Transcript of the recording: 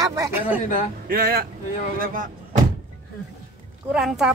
Ya, Mas Indah. Iya, ya. Iya, Pak. Kurang capek.